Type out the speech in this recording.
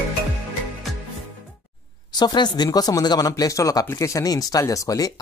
So friends, దీనికోసం ముందుగా మనం ప్లే స్టోర్లో ఒక అప్లికేషన్ని ఇన్స్టాల్ చేసుకోవాలి.